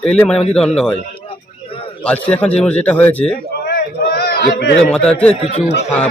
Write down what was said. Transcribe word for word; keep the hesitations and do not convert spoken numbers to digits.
এলে মাঝে মাঝে দণ্ড হয়। আজকে এখন যে যেটা হয়েছে যে পুকুরের মাথাতে কিছু।